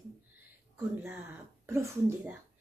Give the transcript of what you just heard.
Con la profundidad.